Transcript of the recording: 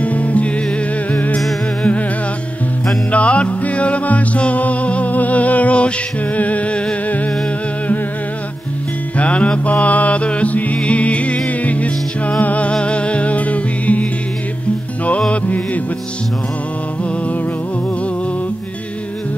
Tear, and not feel my sorrow share? Can a father see his child weep, nor be with sorrow filled?